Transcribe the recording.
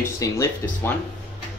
Interesting lift, this one.